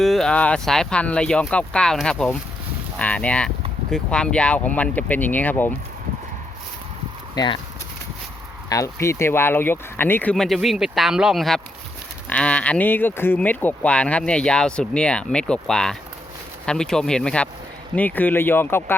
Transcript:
สายพันธุ์ระยอง 99 นะครับผม เนี่ยคือความยาวของมันจะเป็นอย่างนี้ครับผม เนี่ย พี่เทวาเรายก อันนี้คือมันจะวิ่งไปตามร่องครับ อันนี้ก็คือเม็ดกว่าๆนะครับเนี่ยยาวสุดเนี่ยเม็ดกว่าๆ ท่านผู้ชมเห็นไหมครับ นี่คือระยอง